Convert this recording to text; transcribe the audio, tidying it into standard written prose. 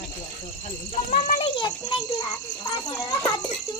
Mamma, मला येत नाही ग्लास. हात.